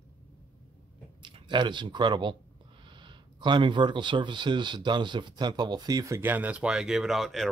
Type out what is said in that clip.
That is incredible. Climbing vertical surfaces, done as if a 10th level thief. Again, that's why I gave it out at a